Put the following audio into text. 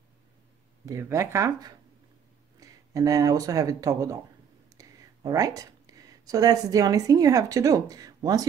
The backup, and then I also have it toggled on. All right, so that's the only thing you have to do. Once